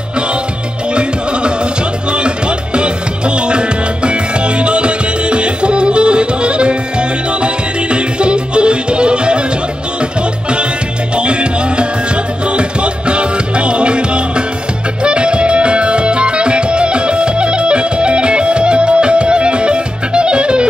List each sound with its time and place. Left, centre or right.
2.1 s music: right
11.1 s music: right